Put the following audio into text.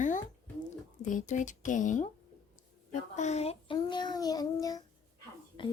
내일 또 해줄게. 빠이빠이. 안녕해, 안녕.